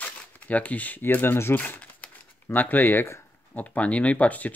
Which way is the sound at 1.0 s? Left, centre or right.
Left.